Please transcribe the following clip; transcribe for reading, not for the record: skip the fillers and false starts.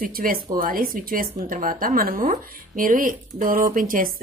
Switch వేసుకోవాలి. Switch వేసుకున్న తర్వాత మనము మీరు డోర్ ఓపెన్ చేసి.